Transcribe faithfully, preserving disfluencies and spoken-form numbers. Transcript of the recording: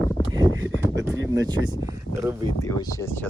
Потрібно щось робити. Ось зараз.